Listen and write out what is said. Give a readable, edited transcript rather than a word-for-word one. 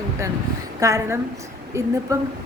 ബുദ്ധിമുട്ടാണ്. കാരണം ഇന്നിപ്പം.